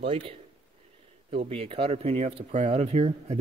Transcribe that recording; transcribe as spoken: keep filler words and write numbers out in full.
Bike, there will be a cotter pin you have to pry out of here. I